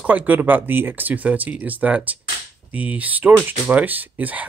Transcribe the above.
Quite good about the X230 is that the storage device is